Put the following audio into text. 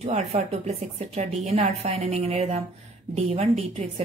Alpha 2 plus etcetera dn alpha n എങ്ങനെ എഴുതാം? D1 D2 etcetera.